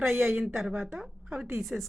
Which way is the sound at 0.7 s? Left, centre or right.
Right.